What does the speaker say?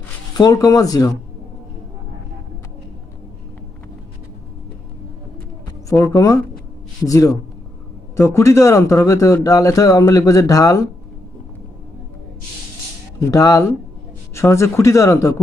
4, 0, 4, 0। তো খুঁটি দেওয়ার অন্তর হবে, তো ঢাল, এত আমরা লিখবো যে ঢাল, ঢাল সমান হচ্ছে খুঁটি দেওয়ার অন্তর।